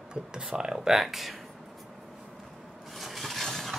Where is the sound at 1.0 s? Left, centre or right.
Centre.